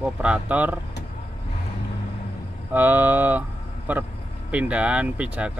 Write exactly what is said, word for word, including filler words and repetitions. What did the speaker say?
Operator eh, perpindahan pijakan.